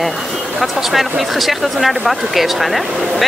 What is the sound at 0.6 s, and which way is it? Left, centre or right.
Speech, centre.